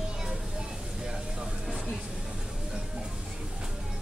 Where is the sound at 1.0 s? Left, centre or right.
Centre.